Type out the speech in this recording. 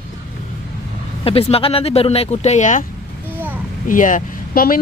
Habis makan nanti baru naik kuda ya? Iya. Iya. Mau minum.